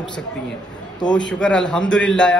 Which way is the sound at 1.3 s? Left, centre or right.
Centre.